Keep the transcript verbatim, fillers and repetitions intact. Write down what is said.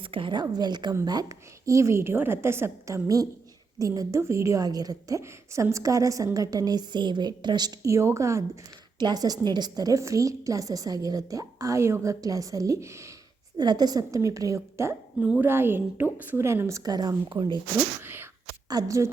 ನಮಸ್ಕಾರ, welcome back. ಈ video Rathasaptami ದಿನದ್ದು ವಿಡಿಯೋ ಆಗಿರುತ್ತೆ. ಸಂಸ್ಕಾರ ಸಂಘಟನೆ ಸೇವೆ ಟ್ರಸ್ಟ್ ಯೋಗ ಕ್ಲಾಸಸ್ ನಡೆಸ್ತಾರೆ, ಫ್ರೀ ಕ್ಲಾಸಸ್ ಆಗಿರುತ್ತೆ. ಆ ಯೋಗ ಕ್ಲಾಸಲ್ಲಿ ರಥಸಪ್ತಮಿ ಪ್ರಯುಕ್ತ ನೂರ ಎಂಟು ಸೂರ್ಯ ನಮಸ್ಕಾರ ಹಮ್ಮಿಕೊಂಡಿದ್ರು. ಅದ್ರ.